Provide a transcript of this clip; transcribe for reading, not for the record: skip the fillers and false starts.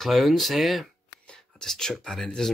clones here. I'll just chuck that in. It doesn't